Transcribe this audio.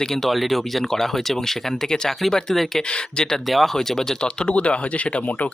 কিন্তু অলরেডি অভিযান করা হয়েছে এবং সেখান থেকে চাকরি প্রার্থীদেরকে যেটা দেওয়া হয়েছে বা যে তথ্যটুকু দেওয়া হয়েছে সেটা মোটেও।